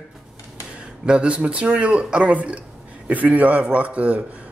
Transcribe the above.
Now this material, I don't know if any of y'all have rocked the